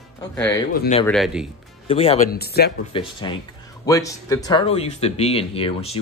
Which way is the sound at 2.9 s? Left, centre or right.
Centre.